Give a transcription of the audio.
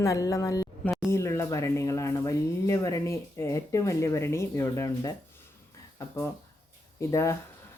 നല്ല നല്ല ഭംഗിയിലുള്ള ഭരണികളാണ്. വലിയ ഭരണി, ഏറ്റവും വലിയ ഭരണി ഇവിടെ ഉണ്ട്. അപ്പോൾ ഇതാ.